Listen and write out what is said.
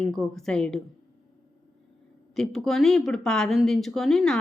ఇంకొక సైడు తిప్పుకొని ఇప్పుడు పాదం దించుకొని.